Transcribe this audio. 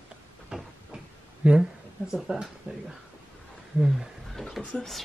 No? That's a fact. There you go. Close this.